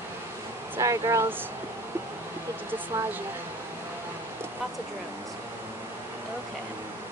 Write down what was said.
Sorry, girls. Have to dislodge you. Lots of drones. Okay.